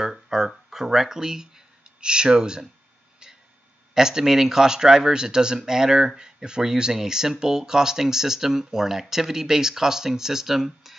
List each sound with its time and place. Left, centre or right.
0.0 s a sound: centre
0.7 s speech: centre
3.9 s speech: centre